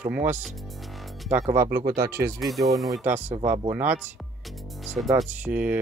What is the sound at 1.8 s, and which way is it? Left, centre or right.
Speech, right.